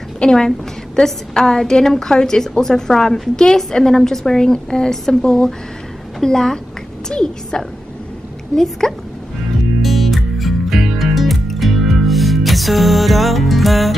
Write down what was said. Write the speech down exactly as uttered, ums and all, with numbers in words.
Anyway, this uh, denim coat is also from Guess, and then I'm just wearing a simple black tee. So let's go. Cancelled all my